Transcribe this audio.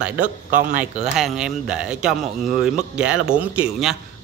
Tại Đức. Con này cửa hàng em để cho mọi người mức giá là 4 triệu nha.